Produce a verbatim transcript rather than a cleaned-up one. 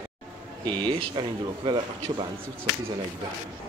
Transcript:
És elindulok vele a Csobánc utca tizenegybe.